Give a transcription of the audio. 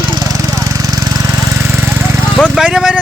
বহুত বাইরে বাইরে।